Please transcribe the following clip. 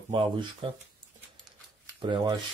Малышка. Прям вообще.